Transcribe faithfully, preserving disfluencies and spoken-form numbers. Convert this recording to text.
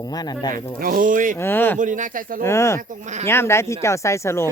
งมานั่นได้โลด โอ้ย เออ มื้อนี้นางใส่สโลง เออ นางต้องมา ยามใดที่เจ้าใส่สโลง